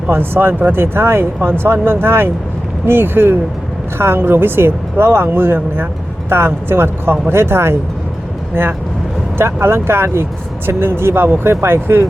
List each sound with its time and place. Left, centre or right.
0.1 s speech: right
9.4 s speech: right